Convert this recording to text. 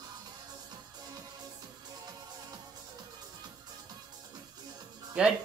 Good?